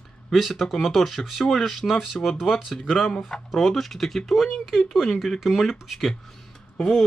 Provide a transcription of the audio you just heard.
Весит такой моторчик всего лишь на всего 20 граммов. Проводочки такие тоненькие-тоненькие, такие малепучки.